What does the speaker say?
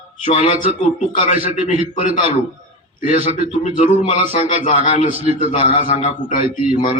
श्वानाचं कौतुक करायसाठी मी इथपर्यंत आलो. त्यासाठी तुम्ही जरूर मला सांगा, जागा नसली तर जागा सांगा कुठं आहे ती इमारत.